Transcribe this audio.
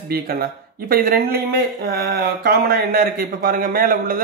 B கண்ணா. இப்போ இது ரெண்டுலையுமே காமனாக என்ன இருக்குது? இப்போ பாருங்கள், மேலே உள்ளது.